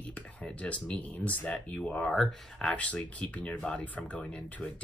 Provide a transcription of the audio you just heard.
It just means that you are actually keeping your body from going into a